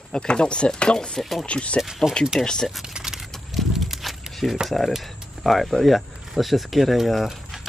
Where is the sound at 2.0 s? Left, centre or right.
Centre.